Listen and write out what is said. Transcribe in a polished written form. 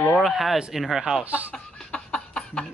Laura has in her house.